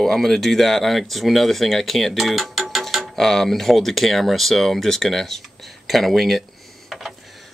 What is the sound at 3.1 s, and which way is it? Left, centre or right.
Speech, centre.